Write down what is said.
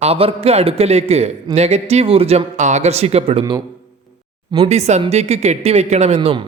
അവർക്ക് അടുക്കലേക്ക് നെഗറ്റീവ് ഊർജം ആകർഷിക്കപ്പെടുന്നു. മുടി സന്ധ്യയ്ക്ക് കെട്ടിവെക്കണമെന്നും.